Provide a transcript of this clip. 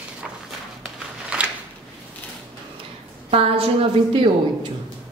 Página 28.